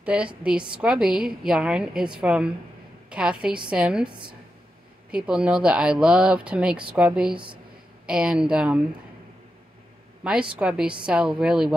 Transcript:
The scrubby yarn is from Kathy Sims. People know that I love to make scrubbies, and my scrubbies sell really well.